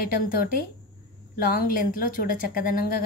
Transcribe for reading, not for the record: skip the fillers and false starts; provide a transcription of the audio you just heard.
Item తోటి long లెంత్లో చూడ చక్కదనంగా.